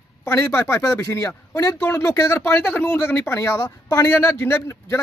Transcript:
पानी दी पाइपा दा विशे निं ऐ। उ'नें लोकें दे घर पानी तगर हून तक निं पानी आ दा। पानी दा जिन्ना बी जेह्ड़ा।